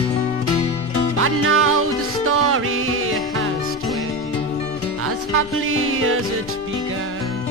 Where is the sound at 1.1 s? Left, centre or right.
Right.